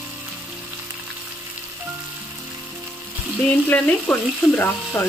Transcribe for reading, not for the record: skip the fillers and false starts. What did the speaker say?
దీంట్లోనే కొంచెం rock salt.